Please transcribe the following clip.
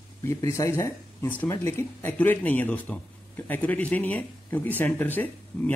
ये प्रिसाइज है इंस्ट्रूमेंट, लेकिन एक्यूरेट नहीं है दोस्तों। एक्यूरेट इसलिए नहीं है क्योंकि सेंटर से।